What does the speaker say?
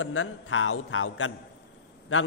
Nan thảo thảoกัน ดัง